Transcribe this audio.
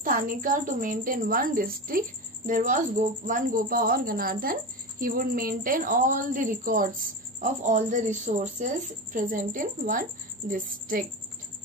Sthanika to maintain one district, there was one Gopa or Ganardhan. He would maintain all the records of all the resources present in one district.